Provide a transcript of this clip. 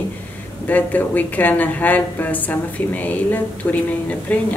That we can help some female to remain pregnant.